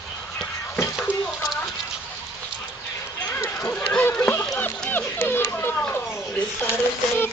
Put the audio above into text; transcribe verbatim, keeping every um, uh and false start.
Cool, huh? Yeah, totally. This Father's Day.